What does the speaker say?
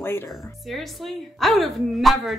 Later. Seriously? I would have never